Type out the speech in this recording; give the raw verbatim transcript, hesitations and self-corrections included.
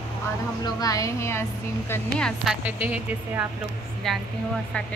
और हम लोग आए हैं आज जिम करने। आज सैटरडे है, जैसे आप लोग जानते हो आज सैटरडे।